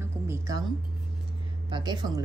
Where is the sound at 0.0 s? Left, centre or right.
Centre.